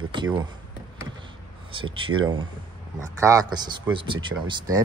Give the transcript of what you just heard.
Aqui você tira um macaco, essas coisas pra você tirar o step.